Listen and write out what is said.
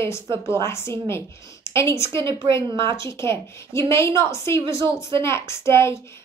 For blessing me. And it's going to bring magic in. You may not see results the next day,